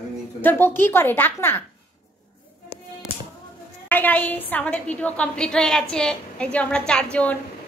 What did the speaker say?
তোর বউ কি করে ডাক না। হাই গাইস, আমাদের ভিডিও কমপ্লিট হয়ে গেছে। এই যে আমরা চারজন।